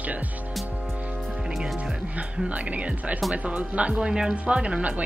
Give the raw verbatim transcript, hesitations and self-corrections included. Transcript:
Just not gonna get into it. I'm not gonna get into it. I told myself I was not going there in this vlog, and I'm not going.